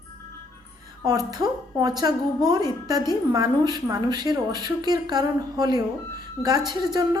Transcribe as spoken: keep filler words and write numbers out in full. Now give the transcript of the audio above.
অর্থ, পচা গোবর ইত্যাদি মানুষ মানুষের অসুখের কারণ হলেও গাছের জন্য।